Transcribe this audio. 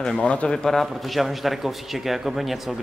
Nevím, ono to vypadá, protože já vím, že tady kousíček je jakoby něco,